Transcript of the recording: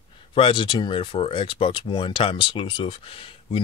Rise of Tomb Raider for Xbox One, time exclusive. We